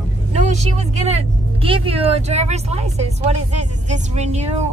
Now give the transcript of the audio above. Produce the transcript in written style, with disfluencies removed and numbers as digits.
No, she was gonna give you a driver's license. What is this? Is this renew?